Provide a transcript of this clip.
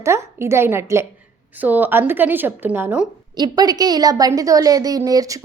ఇదైనట్లే. So అందుకని చెప్తున్నాను, ఇప్పటికే ఇలా బండి తోలేది.